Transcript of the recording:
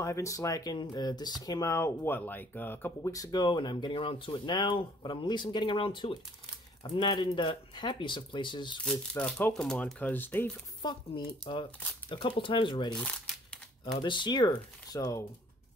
I've been slacking. This came out, what, like a couple weeks ago, and I'm getting around to it now, but at least I'm getting around to it. I'm not in the happiest of places with Pokemon, because they've fucked me a couple times already this year. So,